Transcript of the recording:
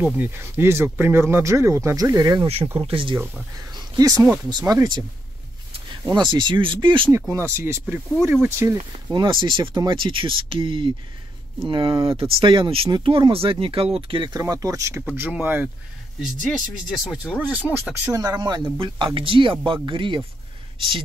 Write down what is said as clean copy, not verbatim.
Удобнее. Ездил, к примеру, на Джеле, вот на Джеле реально очень круто сделано. И смотрим, смотрите. У нас есть USB-шник, у нас есть прикуриватель, у нас есть автоматический этот стояночный тормоз, задние колодки, электромоторчики поджимают. Здесь везде, смотрите, вроде смотришь, так все нормально. Блин, а где обогрев?